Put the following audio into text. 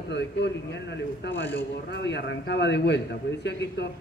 Otro de Colin y a él no le gustaba, lo borraba y arrancaba de vuelta, porque decía que esto